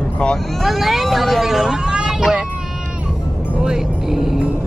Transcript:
Cotton. Orlando. Where? Wait.